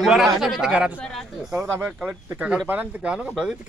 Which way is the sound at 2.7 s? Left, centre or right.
Right.